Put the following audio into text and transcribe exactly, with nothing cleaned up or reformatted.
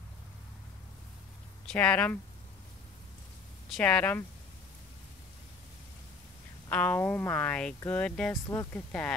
Chatham. Chatham. Oh my goodness, look at that.